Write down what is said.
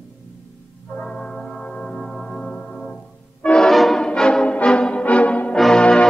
(no speech)